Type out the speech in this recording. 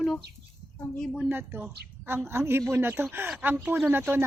No, ang ibon na to, ang ibon na to, ang puno na to.